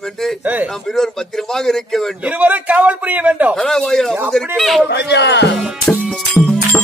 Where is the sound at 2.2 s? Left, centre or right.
Right.